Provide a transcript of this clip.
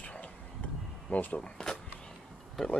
Most of them.